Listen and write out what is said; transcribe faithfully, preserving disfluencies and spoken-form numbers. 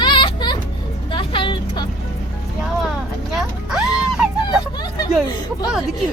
나 핥아. 귀여워. 안녕. 아, 야, 이거 혓바닥 느낌.